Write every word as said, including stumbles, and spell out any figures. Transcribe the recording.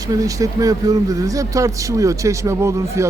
Çeşme'de işletme yapıyorum dediniz. Hep tartışılıyor Çeşme, Bodrum fiyatları.